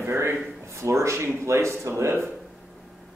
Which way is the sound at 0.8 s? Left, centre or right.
Right.